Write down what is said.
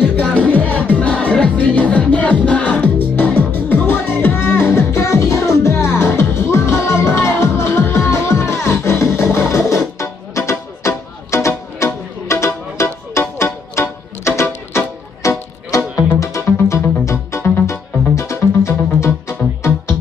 Конкретно, разве не заметно? Вот так, такая ерунда. Ла-ла-ла-ла-ла-ла-ла-ла.